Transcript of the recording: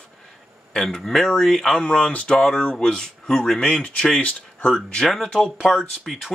And Mary, Amran's daughter, was who remained chaste, her genital parts between.